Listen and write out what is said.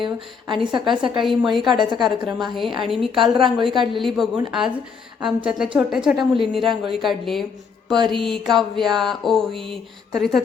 आणि सकाळ सकाळी मळी काढायचा कार्यक्रम आहे आणि मी काल रांगोळी काढलेली बघून आज आमच्यातल्या छोट्या छोट्या मुलींनी रांगोळी काढली, परी, काव्या, ओवी. तर इथं.